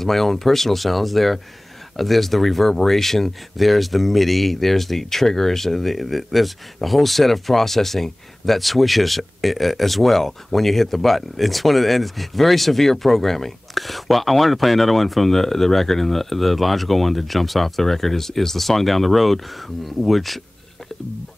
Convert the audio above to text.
My own personal sounds, there's the reverberation, there's the MIDI, there's the triggers, there's a whole set of processing that swishes as well when you hit the button. It's one of the, and it's very severe programming. Well, I wanted to play another one from the record, and the logical one that jumps off the record is the song Down the Road, which